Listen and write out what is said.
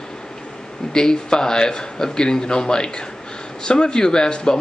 Day 5 of getting to know Mike. Some of you have asked about